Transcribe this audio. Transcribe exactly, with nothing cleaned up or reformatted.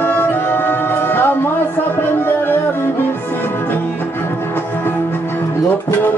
Jamás aprenderé a vivir sin ti. Lo peor.